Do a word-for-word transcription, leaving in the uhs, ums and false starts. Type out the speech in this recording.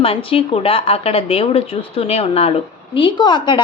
మంచి కూడా అక్కడ దేవుడు చూస్తూనే ఉన్నాడు. నీకు అక్కడ.